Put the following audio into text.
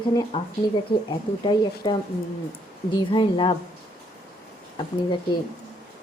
এখানে আপনি তাকে এতটাই একটা ডিভাইন লাভ, আপনি তাকে।